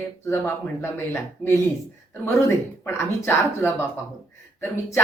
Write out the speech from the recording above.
तुझा बाप म्हटला मेला, मेलीस तर मरू दे, पण आम्ही चार तुझा बाप आहोत. तर मी चार.